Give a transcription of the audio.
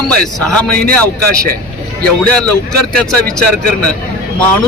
आहे, 6 महिने अवकाश आहे, एवढ्या लवकर त्याचा विचार करणं माणूस.